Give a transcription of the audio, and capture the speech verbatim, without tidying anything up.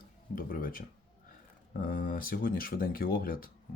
Добрий вечір. Е, Сьогодні швиденький огляд.